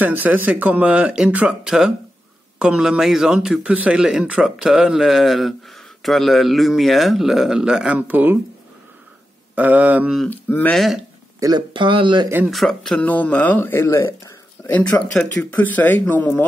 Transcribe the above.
Sensor, c'est comme un interrupteur, comme la maison, tu pousses l'interrupteur, tu as la lumière, l'ampoule. Mais il n'est pas l'interrupteur normal, et l'interrupteur tu pousses normalement.